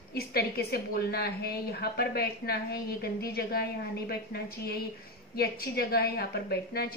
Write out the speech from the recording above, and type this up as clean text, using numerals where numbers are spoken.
इस तरीके से बोलना है, यहाँ पर बैठना है, ये गंदी जगह है, यहाँ नहीं बैठना चाहिए, ये अच्छी जगह है, यहाँ पर बैठना चाहिए।